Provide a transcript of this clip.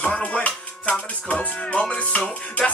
Run away. Time is close, moment is soon. That's